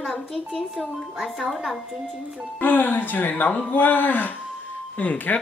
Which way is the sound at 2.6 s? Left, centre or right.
Left.